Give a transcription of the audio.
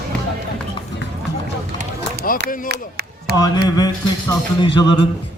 Aferin oğlum. AL ve Teksaslı Ninjaların.